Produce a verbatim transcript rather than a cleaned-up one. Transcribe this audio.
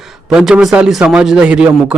ಪಂಚಮಸಾಲಿ ಸಮಾಜದ ಹಿರಿಯ ಮುಖಂಡ.